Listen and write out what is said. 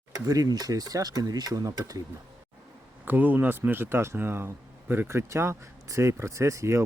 Вирівнююча стяжки, навіщо вона потрібна? Коли у нас межетажне перекриття, цей процес є.